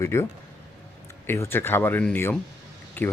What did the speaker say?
Video. এই হচ্ছে খাবারের নিয়ম। কীভাবে।